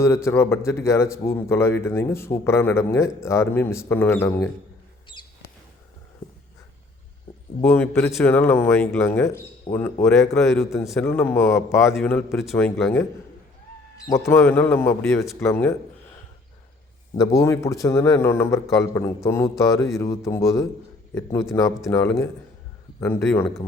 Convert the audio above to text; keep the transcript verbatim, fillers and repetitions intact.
லட்ச ரூபா பட்ஜெட்டுக்கு யாராச்சும் பூமி தொலாவிட்டு இருந்தீங்கன்னா சூப்பரான இடமுங்க. யாருமே மிஸ் பண்ண வேண்டாமுங்க. பூமி பிரித்து வேணாலும் நம்ம வாங்கிக்கலாங்க. ஒன்று ஒரு ஏக்கரா இருபத்தஞ்சி சென்டில் நம்ம பாதி வேணாலும் பிரித்து வாங்கிக்கலாங்க. மொத்தமாக வேணாலும் நம்ம அப்படியே வச்சுக்கலாமுங்க. இந்த பூமி பிடிச்சிருந்ததுன்னா என்னோடய நம்பருக்கு கால் பண்ணுங்கள். தொண்ணூத்தாறு இருபத்தொம்போது எட்நூற்றி நாற்பத்தி நாலுங்க. நன்றி, வணக்கம்.